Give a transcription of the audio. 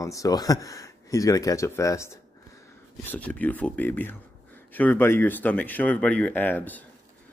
So he's gonna catch up fast. You're such a beautiful baby. Show everybody your stomach. Show everybody your abs.